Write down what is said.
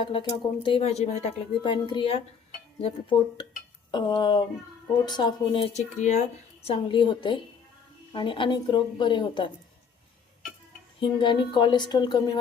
टाकला किंवा कोणत्याही भाजीमध्ये टाकला की पॅनक्रिया म्हणजे आपलं पोट साफ होण्याची क्रिया चांगली होते आणि अनेक रोग बरे होतात. हिंगाने कोलेस्ट्रॉल कमी.